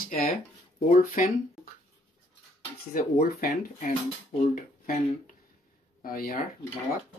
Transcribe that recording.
A old fan. This is a old fan and old fan here drawer.